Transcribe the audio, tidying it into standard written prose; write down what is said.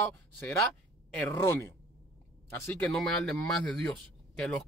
Será erróneo. Así que no me hablen más de Dios, que los